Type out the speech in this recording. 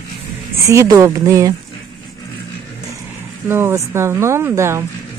Съедобные. Но в основном, да.